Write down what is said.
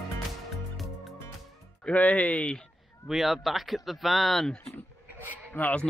Hey, we are back at the van. That was